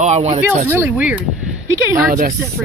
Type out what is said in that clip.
I want to touch it. He feels really weird. He can't hurt you except for